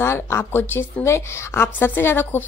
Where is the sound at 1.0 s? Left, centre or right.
Left.